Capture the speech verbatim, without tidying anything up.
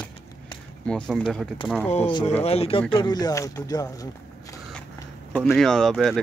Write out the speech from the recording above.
मौसम देखो कितना खूबसूरत। हेलीकॉप्टर ले आओ तो जहाज। वो नहीं आ रहा पहले।